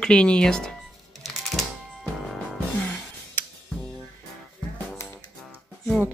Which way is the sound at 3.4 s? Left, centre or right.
Left.